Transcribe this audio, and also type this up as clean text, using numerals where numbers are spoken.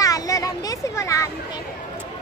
L'olandese volante.